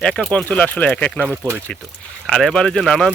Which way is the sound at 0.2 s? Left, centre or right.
Left.